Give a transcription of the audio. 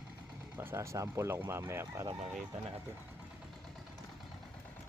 Pasasample ako mamaya para makita natin.